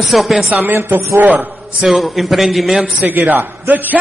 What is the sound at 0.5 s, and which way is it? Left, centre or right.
A woman's voice, right.